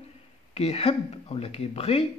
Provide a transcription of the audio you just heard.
كيحب أو لا كيبغي.